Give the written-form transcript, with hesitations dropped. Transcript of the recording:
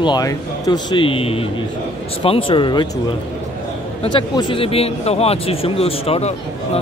来就是以 sponsor 为主了。那在过去这边的话，其实全部都是 startup。那。